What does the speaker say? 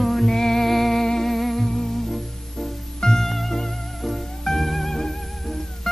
ね。